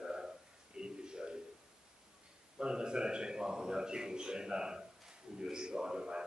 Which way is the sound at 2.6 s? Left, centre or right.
Right.